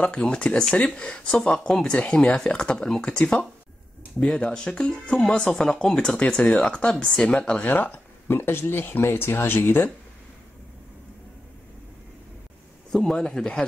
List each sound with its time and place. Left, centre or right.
0.0 s speech: centre
7.6 s speech: left
8.3 s speech: left
12.9 s speech: centre